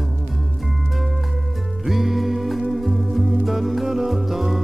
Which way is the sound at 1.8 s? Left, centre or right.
Centre.